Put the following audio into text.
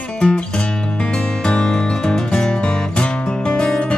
(no speech)